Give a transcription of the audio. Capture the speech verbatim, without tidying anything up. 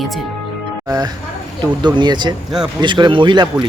একটু উদ্যোগ নিয়েছে, বিশেষ করে মহিলা পুলিশ।